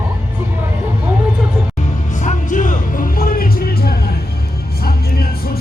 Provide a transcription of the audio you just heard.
12월에는 몸을 상주 은모래 배추를 자랑하는 상주면.